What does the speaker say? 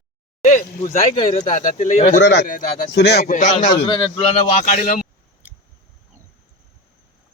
ए, बुजाय गय रे दादा, तिला एवढं पुरा टाक. रे दादा. सुन्या, टाक ना अजून. तुला ना वाकाडीला.